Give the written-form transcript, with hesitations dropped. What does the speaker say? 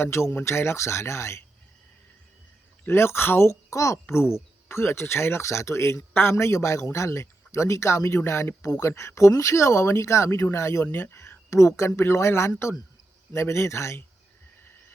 กัญชงมันใช้รักษาได้ แล้วเขาก็ปลูกเพื่อจะใช้รักษาตัวเองตามนโยบายของท่านเลย วันที่ 9 มิถุนายนปลูกกัน ผมเชื่อว่าวันที่ 9 มิถุนายนเนี่ยปลูกกันเป็นร้อยล้านต้น ในประเทศไทย